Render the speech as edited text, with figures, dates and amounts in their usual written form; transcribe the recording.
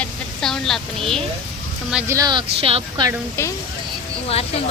పెద్ద పెద్ద సౌండ్లు వస్తున్నాయి. మధ్యలో ఒక షాప్ కాడ ఉంటే వర్షం.